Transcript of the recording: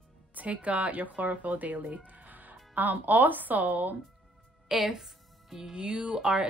Take your chlorophyll daily. Also, if you are